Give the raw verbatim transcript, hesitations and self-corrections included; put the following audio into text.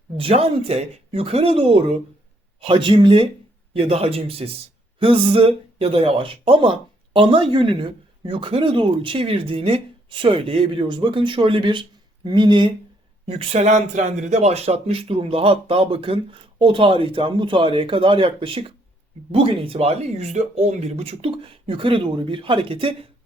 Cante yukarı doğru hacimli ya da hacimsiz, hızlı ya da yavaş ama ana yönünü yukarı doğru çevirdiğini söyleyebiliyoruz. Bakın şöyle bir mini yükselen trendini de başlatmış durumda. Hatta bakın o tarihten bu tarihe kadar yaklaşık bugün itibariyle yüzde on bir buçukluk yukarı doğru bir hareketi